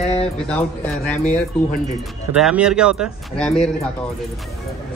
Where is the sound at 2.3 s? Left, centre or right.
Centre.